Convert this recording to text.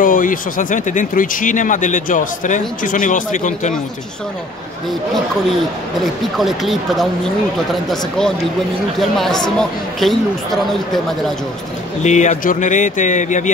Sostanzialmente dentro i cinema delle giostre ci sono i vostri contenuti. Ci sono delle piccole clip da un minuto, 30 secondi, 2 minuti al massimo, che illustrano il tema della giostra. Li aggiornerete via via?